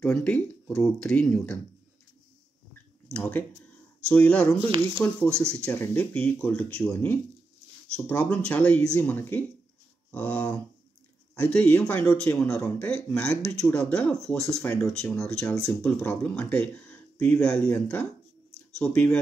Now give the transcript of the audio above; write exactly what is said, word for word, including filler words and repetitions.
Twenty root three newton. Okay, so ఇలా రెండు equal forces ఇచ్చారండి, P equal to queue అని. సో ప్రాబ్లం చాలా ఈజీ మనకి. అయితే ఏం ఫైండ్ అవుట్ చేయమన్నారు అంటే magnitude of the forces find out చేయమన్నారు. చాలా సింపుల్ ప్రాబ్లం. అంటే పీ వాల్యూ ఎంత, సో పీ.